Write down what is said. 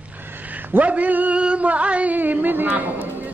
وبالمؤمن.